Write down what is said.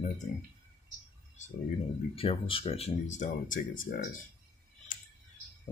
Nothing. So, you know, be careful scratching these dollar tickets, guys.